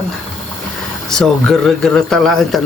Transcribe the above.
So, gerre-gerre ta laeng ta.